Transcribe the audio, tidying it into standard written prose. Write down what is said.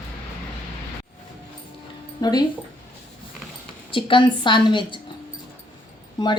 ನೋಡಿ, chicken sandwich ಮಾಡಿ.